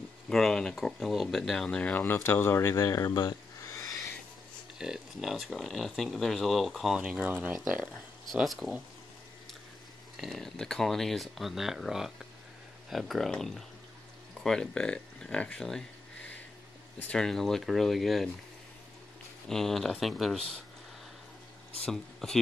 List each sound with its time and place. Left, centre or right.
0.3 s speech: centre
2.1 s speech: left
3.3 s a sound: left
4.7 s speech: centre
8.5 s speech: centre
10.1 s speech: centre
17.1 s speech: centre
19.5 s speech: centre
21.8 s speech: centre